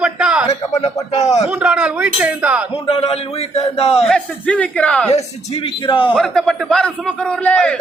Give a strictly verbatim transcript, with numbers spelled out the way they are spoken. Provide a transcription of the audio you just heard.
பட்டார். அடக்கம் பண்ணப்பட்டார். மூன்றாம் நாள் உயிர்த்தெழுந்தார். மூன்றாம் நாளில் உயிர்த்தெழுந்தார். இயேசு ஜீவிக்கிறார். இயேசு ஜீவிக்கிறார். வருத்தப்பட்டு பாரம் சுமக்கிறவர்களே.